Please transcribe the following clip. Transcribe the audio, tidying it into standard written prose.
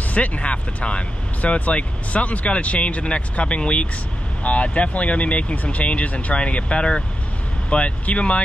Sitting half the time. So it's like something's got to change in the next coming weeks. Definitely gonna be making some changes and trying to get better. But keep in mind,